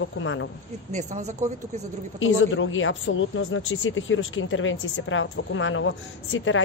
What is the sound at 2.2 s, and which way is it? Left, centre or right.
Speech, left.